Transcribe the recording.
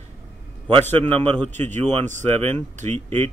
WhatsApp number হচ্ছে 01738।